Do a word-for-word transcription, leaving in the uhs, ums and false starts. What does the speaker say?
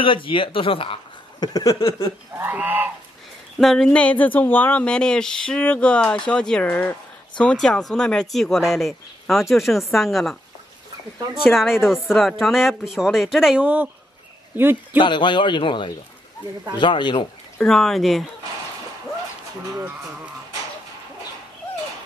个鸡都剩仨。那是那一次从网上买的十个小鸡儿，从江苏那边寄过来的，然后就剩三个了，其他的都死了，长得也不小的，这得有有有。大的光有二斤重了，那一个，上二斤重。上二斤。